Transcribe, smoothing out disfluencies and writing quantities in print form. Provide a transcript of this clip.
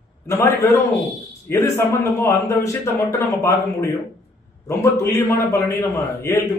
இந்த மாதிரி வெறும் எது சம்பந்தமோ அந்த விஷயத்தை மட்டும் நம்ம பார்க்க முடியும். ரொம்ப துல்லியமான பலனையும் நம்ம ஏஎல்பி.